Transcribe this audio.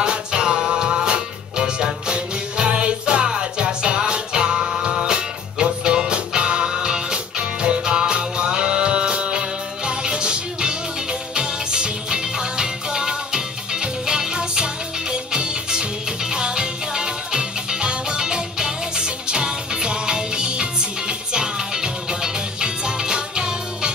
茶，我想跟你开撒加沙茶，罗宋汤黑霸王。 8月15的流星划过，突然好想跟你去烤肉，把我们的心串在一起，加入我们一家烤肉。